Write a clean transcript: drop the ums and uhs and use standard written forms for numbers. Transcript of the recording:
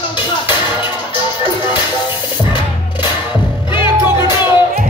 Yeah, Coconut.